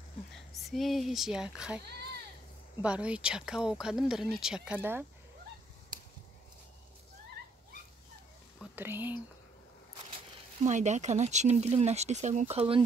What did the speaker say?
Свежий як хай барои чака об кардам, даруни чакада бодринг майда кана чиним, дилам нашдис ягон калон.